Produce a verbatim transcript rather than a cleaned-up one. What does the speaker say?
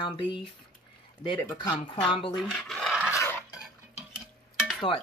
Beef. Let it become crumbly. Start.